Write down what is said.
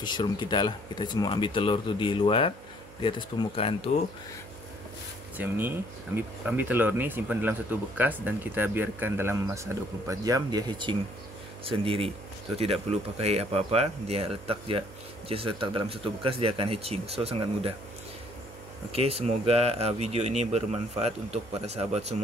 Fish room kita lah. Kita cuma ambil telur tu di luar, di atas permukaan tu macam ni. Ambil telur ni, simpan dalam satu bekas dan kita biarkan dalam masa 24 jam dia hatching sendiri. So tidak perlu pakai apa-apa, dia letak je, just letak dalam satu bekas, dia akan hatching. So sangat mudah. Okey, semoga video ini bermanfaat untuk para sahabat semua.